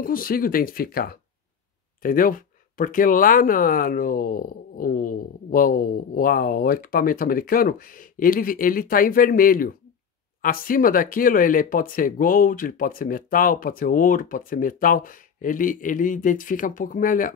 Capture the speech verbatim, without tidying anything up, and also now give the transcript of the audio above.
Consigo identificar, entendeu? Porque lá na, no o, o, o, o equipamento americano, ele, ele tá em vermelho. Acima daquilo, ele pode ser gold, ele pode ser metal, pode ser ouro, pode ser metal. Ele, ele identifica um pouco melhor.